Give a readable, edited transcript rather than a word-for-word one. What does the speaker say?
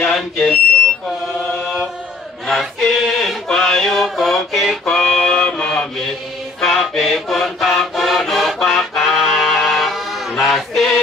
Yan kin yoko, naskin kwa yoko ki komomi, kape kon ka kono kwaka, naskin.